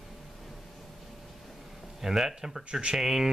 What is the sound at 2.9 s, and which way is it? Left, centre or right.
Speech, centre.